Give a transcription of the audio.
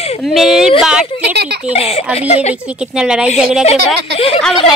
मिल बांट के पीते हैं। अभी ये देखिए कितना लड़ाई झगड़ा के बाद अब।